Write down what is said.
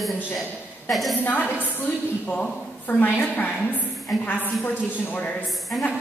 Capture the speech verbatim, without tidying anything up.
Citizenship that does not exclude people for minor crimes and past deportation orders, and that